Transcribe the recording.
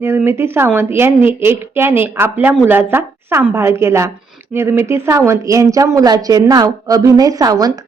निर्मिती सावंत यांनी एकट्याने आपल्या मुलाचा सांभाळ केला. निर्मिती सावंत यांच्या मुलाचे नाव अभिनय सावंत.